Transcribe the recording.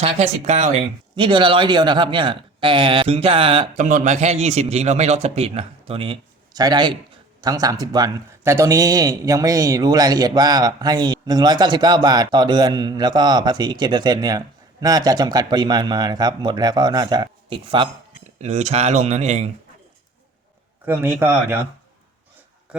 ช้าแค่ 19 เอง นี่เดือนละ100เดียวนะครับเนี่ย แต่ถึงจะกำหนดมาแค่ 20 จริงเราไม่ลด speed นะ ตัวนี้ใช้ได้ทั้ง 30 วัน แต่ตัวนี้ยังไม่รู้รายละเอียดว่าให้ 199 บาทต่อเดือน แล้วก็ภาษีอีก 7%เนี่ย น่าจะจำกัดปริมาณมานะครับ หมดแล้วก็น่าจะติดฟับหรือช้าลงนั่นเอง เครื่องนี้ก็เดี๋ยว